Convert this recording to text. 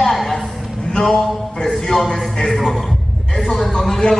Hagas, no presiones este botón. Eso detonaría.